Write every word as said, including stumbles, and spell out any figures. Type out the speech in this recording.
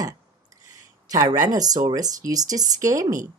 Tyrannosaurus used to scare me.